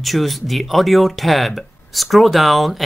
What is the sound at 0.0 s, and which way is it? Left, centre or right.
A man's voice, centre.